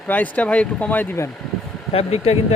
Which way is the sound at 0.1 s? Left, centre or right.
Left.